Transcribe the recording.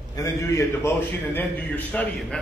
And then do your devotion, and then do your study. And